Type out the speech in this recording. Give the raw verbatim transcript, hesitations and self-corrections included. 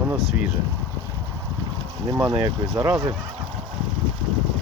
Воно свіже. Нема ніякої зарази.